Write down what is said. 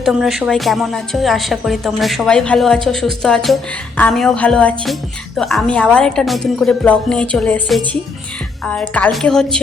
তোমরা সবাই কেমন আছো? আশা করি তোমরা সবাই ভালো আছো, সুস্থ আছো। আমিও ভালো আছি। তো আমি আবার একটা নতুন করে ব্লগ নিয়ে চলে এসেছি। আর কালকে হচ্ছে